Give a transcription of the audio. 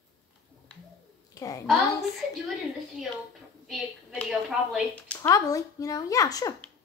Okay, nice. We could do it in this video probably. Probably, you know, yeah, sure.